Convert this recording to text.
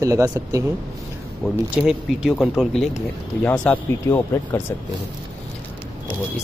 लगा सकते हैं। और नीचे है पीटीओ कंट्रोल के लिए गियर, तो यहाँ से आप पीटीओ ऑपरेट कर सकते हैं। और इस